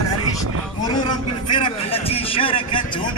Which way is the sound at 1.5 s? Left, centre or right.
Centre.